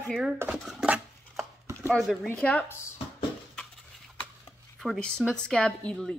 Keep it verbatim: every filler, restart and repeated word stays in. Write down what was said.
Here are the recaps for the Smithscab Elite.